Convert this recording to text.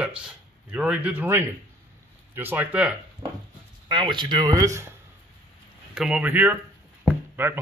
You already did the ringing, just like that. Now what you do is come over here, back.